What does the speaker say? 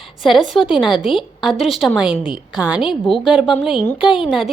సరస్వతి నది అదృష్టమైంది. కానీ భూగర్భంలో ఇంకా ఈ నది